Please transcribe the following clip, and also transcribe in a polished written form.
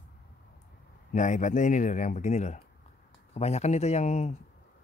Nah, ibaratnya ini lur, yang begini lur. Kebanyakan itu yang.